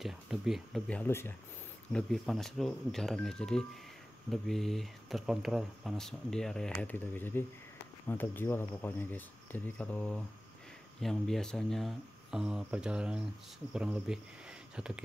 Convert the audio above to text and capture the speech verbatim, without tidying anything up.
Ya, lebih lebih halus ya, lebih panas itu jarang ya, jadi lebih terkontrol panas di area head itu guys. Jadi mantap jiwa lah pokoknya guys. Jadi kalau yang biasanya eh, perjalanan kurang lebih satu.